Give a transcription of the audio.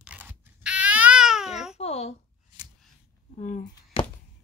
Careful.